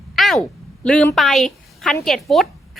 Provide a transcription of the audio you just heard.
อ้าว ลืมไปคัน 7 ฟุต